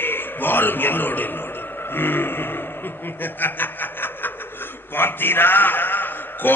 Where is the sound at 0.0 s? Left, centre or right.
Left.